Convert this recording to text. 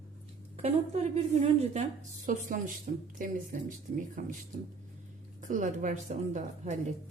Kanatları bir gün önceden soslamıştım, temizlemiştim, yıkamıştım. Kılları varsa onu da hallettim.